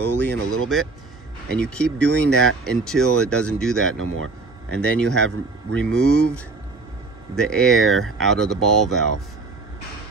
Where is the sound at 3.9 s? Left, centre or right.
Right.